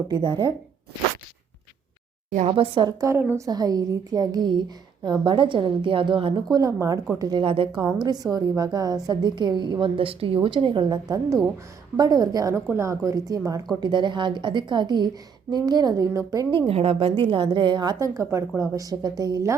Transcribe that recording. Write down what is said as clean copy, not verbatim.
ಕೊಟ್ಟಿದ್ದಾರೆ. ಯಾವ ಸರ್ಕಾರವೂ ಸಹ ಈ ರೀತಿಯಾಗಿ ಬಡ ಜನರಿಗೆ ಅದು ಅನುಕೂಲ ಮಾಡಿಕೊಟ್ಟಿರಲಿಲ್ಲ. ಅದೇ ಕಾಂಗ್ರೆಸ್ ಅವರು ಇವಾಗ ಸದ್ಯಕ್ಕೆ ಈ ಒಂದಷ್ಟು ಯೋಜನೆಗಳನ್ನ ತಂದು ಬಡವರಿಗೆ ಅನುಕೂಲ ಆಗೋ ರೀತಿ ಮಾಡಿಕೊಟ್ಟಿದ್ದಾರೆ. ಹಾಗೆ ಅದಕ್ಕಾಗಿ ನಿಮಗೇನಾದರೂ ಇನ್ನೂ ಪೆಂಡಿಂಗ್ ಹಣ ಬಂದಿಲ್ಲ ಅಂದರೆ ಆತಂಕ ಪಡ್ಕೊಳ್ಳೋ ಅವಶ್ಯಕತೆ ಇಲ್ಲ.